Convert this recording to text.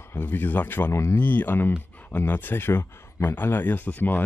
Also wie gesagt, ich war noch nie an einer Zeche. Mein allererstes Mal.